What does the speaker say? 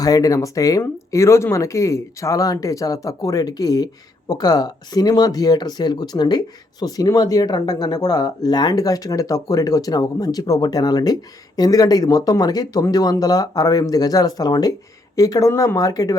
Hi అండి, నమస్తే. ఈరోజు మనకి చాలా అంటే చాలా తక్కువ రేటుకి ఒక సినిమా థియేటర్ సేల్కి వచ్చిందండి. So cinema theatre అంటాం కన్నా కూడా ల్యాండ్ కాస్ట్ కంటే తక్కువ రేటుకి వచ్చిన ఒక మంచి ప్రాపర్టీ అనాలండి. ఎందుకంటే ఇది మొత్తం మనకి 968 గజాల స్థలం అండి. ఇక్కడ ఉన్న మార్కెట్.